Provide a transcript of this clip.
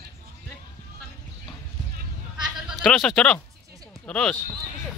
Terus, terus dorong. Terus.